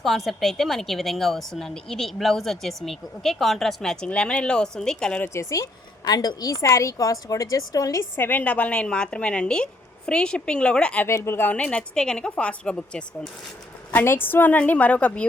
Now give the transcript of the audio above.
Concept అయితే మనకి ఈ విధంగా వస్తుందండి. ఇది బ్లౌజ్ వచ్చేసి మీకు, okay, contrast matching lemon yellow వస్తుంది కలర్ వచ్చేసి. అండ్ ఈ శారీ కాస్ట్ కూడా జస్ట్ ఓన్లీ 799 మాత్రమేనండి. ఫ్రీ షిప్పింగ్లో కూడా అవైలబుల్గా ఉన్నాయి. నచ్చితే కనుక ఫాస్ట్గా బుక్ చేసుకోండి. And next one అండి, మరొక.